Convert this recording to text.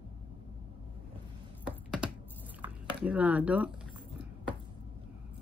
E vado.